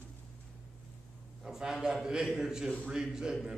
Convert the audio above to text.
I found out that ignorance just breeds ignorance.